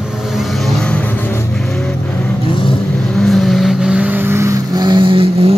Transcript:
(no speech)